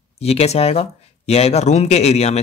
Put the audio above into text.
ये कैसे आएगा? ये आएगा रूम के एरिया में।